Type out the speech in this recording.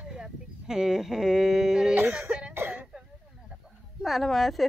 Jeje. Nada, le van a decir.